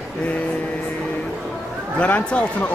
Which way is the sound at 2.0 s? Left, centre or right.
Centre.